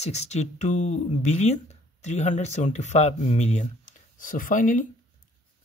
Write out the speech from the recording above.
62 billion 375 million. So finally,